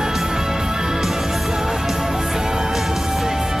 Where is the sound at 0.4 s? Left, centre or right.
Centre.